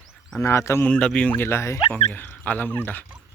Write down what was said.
आणि आता मुंडा बी येऊन गेला आहे, पाहून घ्या, आला मुंडा.